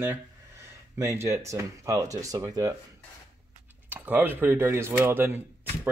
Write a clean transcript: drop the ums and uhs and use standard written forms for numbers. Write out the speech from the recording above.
There, main jets and pilot jets, stuff like that. Carbs are pretty dirty as well. I didn't spray.